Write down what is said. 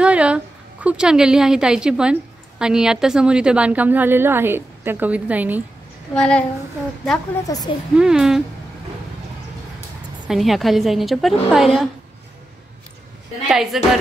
घर खूप छान गल्ली आहे ताईची पण. आणि आता समोर इथे बांधकाम झालेलं आहे त्या कविता ताईनी. तुम्हाला दाखवलंच असेल. आणि ह्या खाली जाण्याच्या परत पायऱ्या. ताईचं घर.